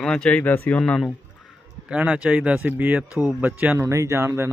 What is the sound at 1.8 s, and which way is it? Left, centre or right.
Speech, right.